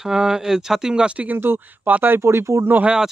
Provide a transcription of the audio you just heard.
ছাতিম গাছটি কিন্তু পাতায় পরিপূর্ণ হয়ে আছে।